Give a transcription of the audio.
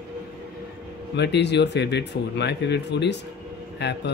What is your favorite food? My favorite food is apple.